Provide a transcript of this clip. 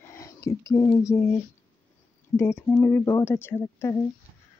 क्योंकि ये देखने में भी बहुत अच्छा लगता है।